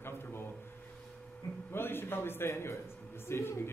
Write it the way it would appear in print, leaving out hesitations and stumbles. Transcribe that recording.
Comfortable. Well, you should probably stay anyways and just see if you can get.